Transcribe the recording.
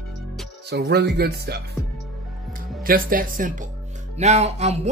So really good stuff. Just that simple. Now, I'm